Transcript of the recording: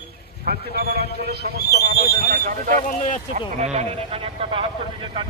শান্তিনগর অঞ্চলের সমস্ত মা বোনদের কাছে আবেদন, বন্ধ যাচ্ছে তো। আপনারা জানেন এখানে একটা 72 বিঘে।